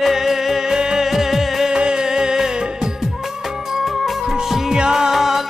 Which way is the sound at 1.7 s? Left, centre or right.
Right.